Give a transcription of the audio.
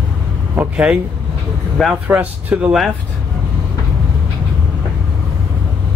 Okay, bow thrust to the left.